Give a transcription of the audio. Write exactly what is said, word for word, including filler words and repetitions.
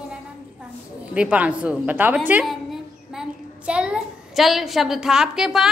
मेरा नाम दीपांशु है। दीपांशु, बताओ बच्चे। मैम चल चल शब्द था आपके पास।